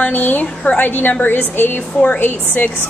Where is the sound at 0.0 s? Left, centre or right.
Left.